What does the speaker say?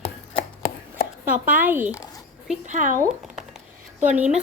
ต่อไป พริกเผา ตัวนี้ไม่